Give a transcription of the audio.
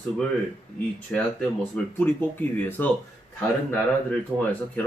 모습을, 이 죄악된 모습을 뿌리 뽑기 위해서 다른 나라들을 통하여서.